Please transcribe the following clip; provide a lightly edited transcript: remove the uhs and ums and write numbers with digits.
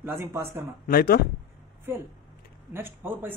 लाजिम पास करना। नहीं तो? फेल। नेक्स्ट और पैसा।